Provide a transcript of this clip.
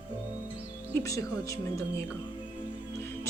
I przychodźmy do Niego.